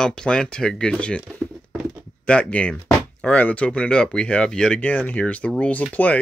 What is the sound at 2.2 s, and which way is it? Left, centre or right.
Speech, left.